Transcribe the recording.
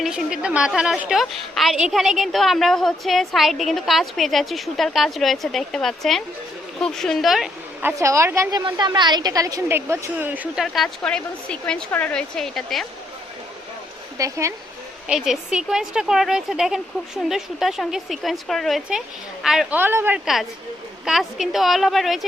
কিন্তু মাথা নষ্ট। আর এখানে কিন্তু আমরা হচ্ছে সাইডে কিন্তু কাজ পেয়ে যাচ্ছি, সুতার কাজ রয়েছে, দেখতে পাচ্ছেন, খুব সুন্দর। আচ্ছা, অর্গানজার মধ্যে আমরা আরেকটা কালেকশন দেখবো, সুতার কাজ করা এবং সিকোয়েন্স করা রয়েছে এটাতে। দেখেন এই যে সিকোয়েন্সটা করা রয়েছে, দেখেন খুব সুন্দর সুতার সঙ্গে সিকোয়েন্স করা রয়েছে। আর অল ওভার কাজ, কাজ কিন্তু অল ওভার রয়েছে।